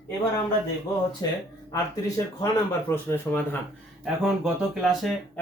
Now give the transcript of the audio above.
এবার আমরা দেখব হচ্ছে 38-এর খ নাম্বার প্রশ্নের সমাধান। এখন গত ক্লাসে।